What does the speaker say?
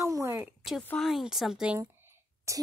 Somewhere to find something.